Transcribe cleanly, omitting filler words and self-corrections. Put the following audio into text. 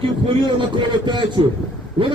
Хворіла на кровотечу. Вона